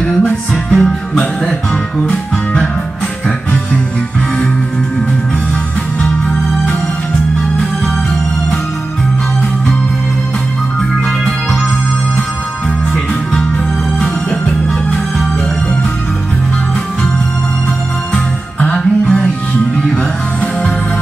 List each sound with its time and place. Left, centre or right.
0.0 s music: left
13.9 s music: centre
18.6 s music: left